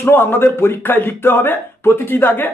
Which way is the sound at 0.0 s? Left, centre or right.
Left.